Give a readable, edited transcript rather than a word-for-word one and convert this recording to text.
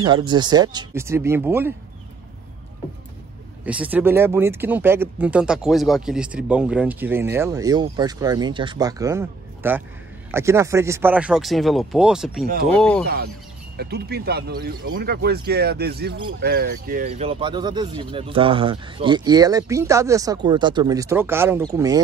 Aro 17, estribinho bule. Esse estribo ele é bonito que não pega em tanta coisa igual aquele estribão grande que vem nela. Eu particularmente acho bacana, tá? Aqui na frente esse para-choque você envelopou, você pintou? Não, é pintado. É tudo pintado. A única coisa que é adesivo, que é envelopado é os adesivos, né? Tá, e ela é pintada dessa cor, tá, turma? Eles trocaram o documento.